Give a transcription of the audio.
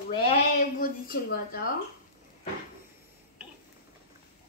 왜 부딪힌 거죠?